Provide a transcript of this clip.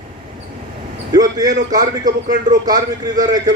ಇವತ್ತು ಏನು ಕಾರ್ಮಿಕ ಮುಖಂಡರು, ಕಾರ್ಮಿಕರಿದ್ದಾರೆ.